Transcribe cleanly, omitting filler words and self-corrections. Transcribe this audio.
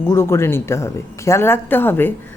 গুঁড়ো করে নিতে হবে। খেয়াল রাখতে হবে।